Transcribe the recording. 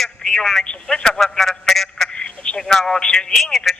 В приемные часы, согласно распорядка лечебного учреждения, то есть.